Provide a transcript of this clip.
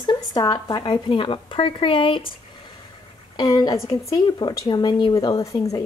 I'm going to start by opening up Procreate, and as you can see, you're brought to your menu with all the things that